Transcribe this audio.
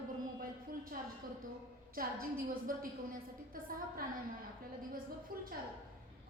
Mobile फुल charge करतो, charging दिवसभर टिकवण्यासाठी, तसा हा प्राणायाम आहे. आपल्याला दिवसभर फुल चार्ज.